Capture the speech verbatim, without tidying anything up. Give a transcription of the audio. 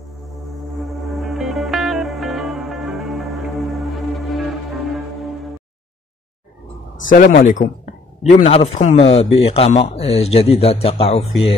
السلام عليكم. اليوم نعرفكم بإقامة جديدة تقع في.